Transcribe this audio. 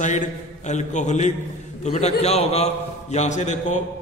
Alcoholic. तो बेटा क्या होगा, यहां से देखो।